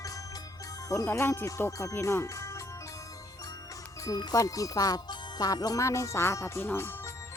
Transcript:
ฝนกำลังสิตกค่ะพี่น้อง ก้อนขี้ฟ้าสาดลงมาในสาค่ะพี่น้อง